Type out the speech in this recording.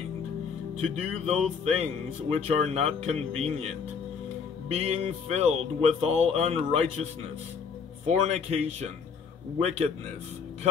To do those things which are not convenient, being filled with all unrighteousness, fornication, wickedness,